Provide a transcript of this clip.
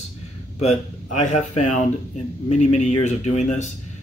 But I have found in many, many years of doing this